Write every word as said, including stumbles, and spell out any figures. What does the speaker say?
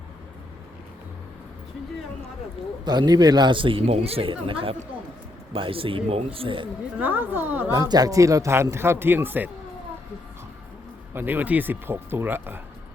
ตอนนี้เวลาสี่โมงเศษนะครับ บ่ายสี่โมงเศษ หลังจากที่เราทานข้าวเที่ยงเสร็จ วันนี้วันที่ สิบหก ตุลา